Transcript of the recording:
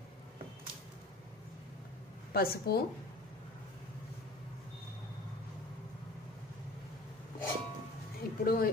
పసుపు, ఇప్పుడు.